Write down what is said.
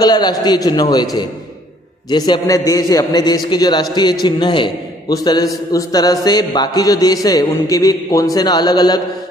अलग राष्ट्रीय चिन्ह હોય છે। जैसे अपने देश है, अपने देश के जो राष्ट्रीय चिन्ह है, उस तरह से बाकी जो देश है उनके भी कौन से ना अलग अलग।